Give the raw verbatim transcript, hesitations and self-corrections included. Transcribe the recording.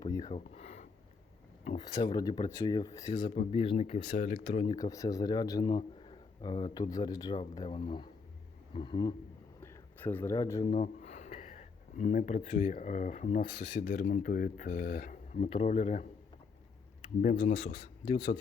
Поїхав. Все вроді працює, всі запобіжники, вся електроніка, все заряджено. Е, Тут заряджав, де воно? Угу. Все заряджено. Не працює. Е, У нас сусіди ремонтують е, моторолери. Бензонасос. дев'ятсот.